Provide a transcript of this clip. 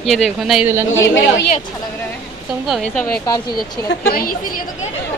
ये देखो नई दुल्हन। ये मेरे को ये अच्छा लग रहा है। तुमको हमेशा बेकार चीज अच्छी लगती है। इसीलिए तो कह रही हूँ।